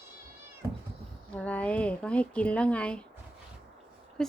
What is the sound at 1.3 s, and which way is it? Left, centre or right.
Speech, centre.